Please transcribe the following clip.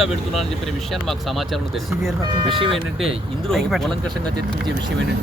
పెడుతున్నానని చెప్పిన విషయాన్ని మాకు సమాచారంలో తెలిసింది. విషయం ఏంటంటే, ఇందులో కూలంకషంగా చర్చించే విషయం ఏంటంటే.